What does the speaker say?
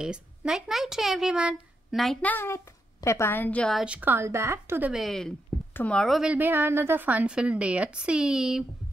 Night night to everyone. Night night. Peppa and George call back to the whale. Tomorrow will be another fun-filled day at sea.